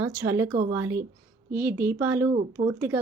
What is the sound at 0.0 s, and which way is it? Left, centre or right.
A woman's voice, centre.